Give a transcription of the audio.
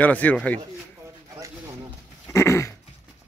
يلا سيروا حي.